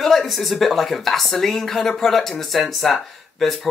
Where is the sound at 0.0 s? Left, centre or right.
Centre.